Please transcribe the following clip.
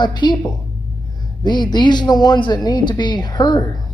People. These are the ones that need to be heard.